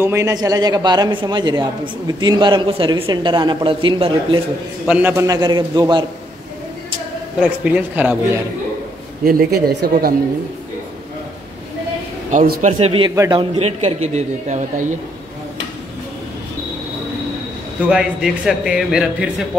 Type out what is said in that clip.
2 महीना चला जाएगा 12 में, समझ रहे हैं आप। 3 बार हमको सर्विस सेंटर आना पड़ा, 3 बार रिप्लेस हो, पन्ना पन्ना करके 2 बार पूरा एक्सपीरियंस ख़राब हो जा रहा है। ये लेके जाए, इसका कोई काम नहीं है। और उस पर से भी एक बार डाउनग्रेड करके दे देता है, बताइए। तो गाइस देख सकते हैं मेरा फिर से।